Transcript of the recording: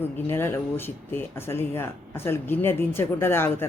గిన్నెలలో పోసిస్తే అసలు ఇక అసలు గిన్నె దించకుండా తాగుతారు.